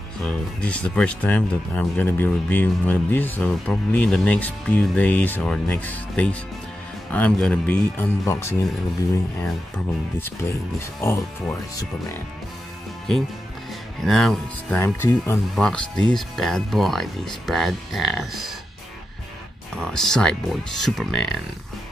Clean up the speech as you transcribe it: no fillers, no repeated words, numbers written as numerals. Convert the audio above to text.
So this is the first time that I'm gonna be reviewing one of these. So probably in the next few days or next days, I'm gonna be unboxing it and reviewing and probably displaying this all for Superman. Okay, and now it's time to unbox this bad boy, this badass Cyborg Superman.